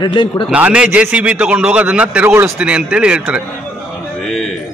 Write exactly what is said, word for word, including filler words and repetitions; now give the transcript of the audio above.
ನಾನೇ J C B ತಗೊಂಡು ಹೋಗಿ ಅದನ್ನ ತೆರವುಗೊಳಿಸ್ತೀನಿ ಅಂತೇಳಿ ಹೇಳ್ತಾರೆ. ಅಲ್ವೇ?